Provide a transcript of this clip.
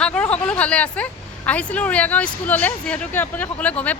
আশা কৰোঁ সকলো ভালে আছে। আহিছিলোঁ উৰিয়াগাঁও স্কুললৈ, যিহেতুকে আপোনালোকে সকলোৱে গমেই।